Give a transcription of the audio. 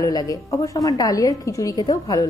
লাগে। অবশ্য আমার ডালিয়ার খিচুড়ি খেতেও ভালো।